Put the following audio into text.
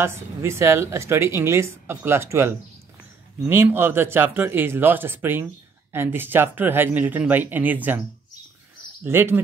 We shall study English of class 12. Name of the chapter is Lost Spring, and this chapter has been written by Enid Young. Let me